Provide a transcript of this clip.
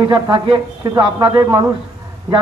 Metre থাকে, কিন্তু আপনাদের মানুষ।